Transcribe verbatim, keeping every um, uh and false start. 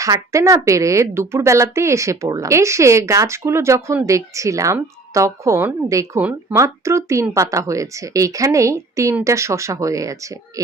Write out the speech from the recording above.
থাকতে না পেরে দুপুরবেলাতে এসে পড়লাম। এসে গাছগুলো যখন দেখছিলাম তখন দেখুন মাত্র তিন পাতা হয়েছে, এখানেই তিনটা শশা হয়ে আছে।